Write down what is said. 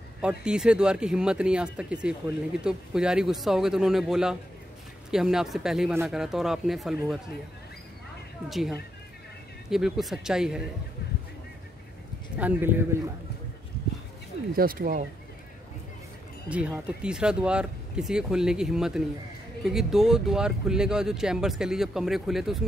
और तीसरे द्वार की हिम्मत नहीं आज तक किसी के खोलने की। तो पुजारी गुस्सा हो गए, तो उन्होंने बोला कि हमने आपसे पहले ही मना करा था और आपने फल भुगत लिया। जी हाँ, ये बिल्कुल सच्चाई है। Unbelievable man, just wow. जी हाँ, तो तीसरा द्वार किसी के खोलने की हिम्मत नहीं है, क्योंकि दो द्वार खुलने का जो चैम्बर्स कह लीजिए, जब कमरे खुले तो उसमें।